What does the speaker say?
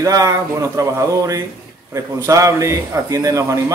Buenos trabajadores, responsables, atienden los animales.